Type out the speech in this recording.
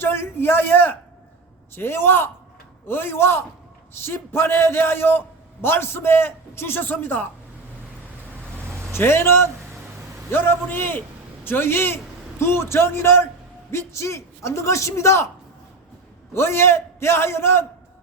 절 이하에 죄와 의와 심판에 대하여 말씀해 주셨습니다. 죄는 여러분이 저희 두 증인을 믿지 않는 것입니다. 의에 대하여는